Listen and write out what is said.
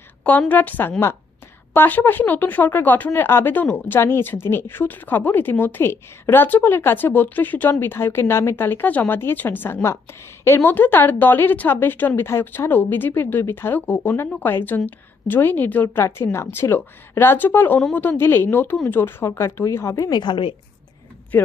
কনরাড সাংমা। পাশাপাশি নতুন সরকার গঠনের আবেদনও জানিয়েছেন তিনি। সূত্রের খবর, ইতিমধ্যে রাজ্যপালের কাছে 32 জন বিধায়কের নামের তালিকা জমা দিয়েছেন সাংমা। এর মধ্যে তার দলের 26 জন বিধায়ক ছাড়াও বিজেপির দুই বিধায়ক ও অন্যান্য কয়েকজন জয়ী নির্দল প্রার্থীর নাম ছিল। রাজ্যপাল অনুমোদন দিলেই নতুন জোট সরকার তৈরি হবে মেঘালয়ে।